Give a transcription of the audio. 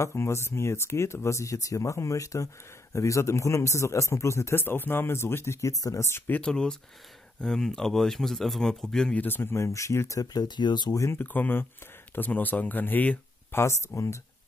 Um was es mir jetzt geht, was ich jetzt hier machen möchte. Wie gesagt, im Grunde genommen ist es auch erstmal bloß eine Testaufnahme, so richtig geht's dann erst später los. Aber ich muss jetzt einfach mal probieren, wie ich das mit meinem Shield-Tablet hier so hinbekomme, dass man auch sagen kann, hey, passt und